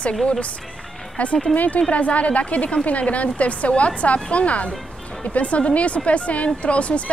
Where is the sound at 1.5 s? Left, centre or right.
Left.